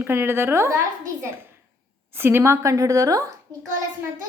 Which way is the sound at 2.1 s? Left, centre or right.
Right.